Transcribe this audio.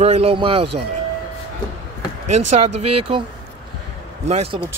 Very low miles on it. Inside the vehicle, nice little